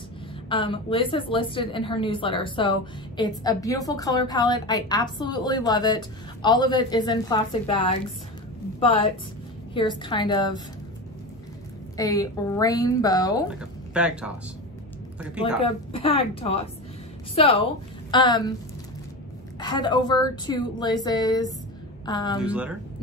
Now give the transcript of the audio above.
Liz has listed in her newsletter. So it's a beautiful color palette. I absolutely love it. All of it is in plastic bags, but here's kind of a rainbow. Like a bag toss. Like a peacock. Like a bag toss. So, head over to Liz's newsletter.